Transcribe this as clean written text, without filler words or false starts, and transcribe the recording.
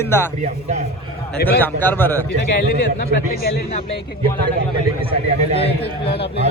नंतर कामकार बरं. तिथे गॅलरी आहेत ना, प्रत्येक गॅलरीने आपला एक एक बॉल अडकला पाहिजे. एक एक प्लेअर आपले.